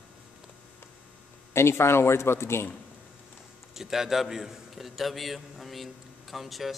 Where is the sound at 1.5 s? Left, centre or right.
Left.